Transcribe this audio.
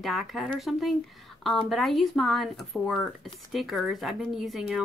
Die cut or something. But I use mine for stickers. I've been using them.